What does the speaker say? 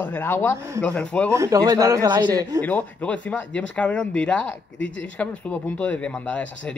Los del agua, los del fuego. Luego vendrán los del aire. Sí. Y luego encima James Cameron dirá. James Cameron estuvo a punto de demandar a esa serie.